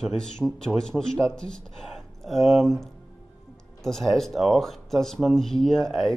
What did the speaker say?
Tourismusstadt ist. Das heißt auch, dass man hier